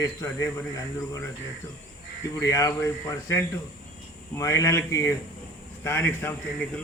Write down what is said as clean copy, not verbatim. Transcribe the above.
చేస్తూ అదే పనిగా అందరూ కూడా చేస్తూ ఇప్పుడు 50% మహిళలకి స్థానిక సంస్థ ఎన్నికలు.